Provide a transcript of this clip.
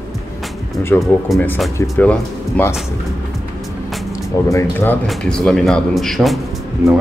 Eu já vou começar aqui pela master. Logo na entrada, piso laminado no chão, não